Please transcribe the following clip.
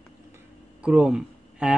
Chrome.